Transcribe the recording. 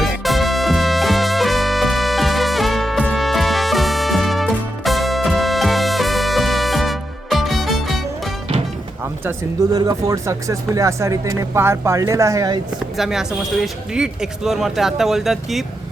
आमचा Sindhudurg fort successfully अशा रीतीने पार पाडलेला आहे. आज आम्ही असं मस्त स्ट्रीट एक्सप्लोअर मारतोय. आता बोलतात की.